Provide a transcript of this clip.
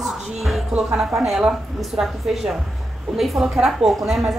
De colocar na panela, misturar com feijão. O Ney falou que era pouco, né? Mas